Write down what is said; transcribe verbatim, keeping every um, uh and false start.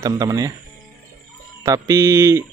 Teman-teman ya. Tapi.